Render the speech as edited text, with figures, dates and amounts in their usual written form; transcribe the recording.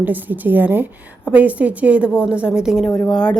Stitch ചെയ്യാൻ. അപ്പോൾ ഈ സ്റ്റിച്ച് ചെയ്ത് പോകുന്ന സമയത്ത് ഇങ്ങനെ ഒരുപാട്